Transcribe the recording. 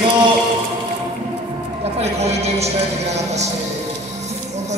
やっぱりこういうゲームしないといけなかったし、本当。